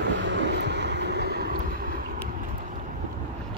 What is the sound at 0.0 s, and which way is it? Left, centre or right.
Vehicle, right.